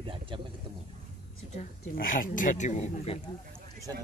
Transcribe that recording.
Udah jamnya ketemu. Sudah di Ada di mobil.